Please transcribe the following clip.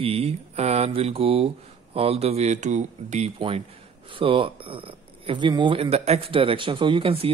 and we'll go all the way to D point. So if we move in the x direction, so you can see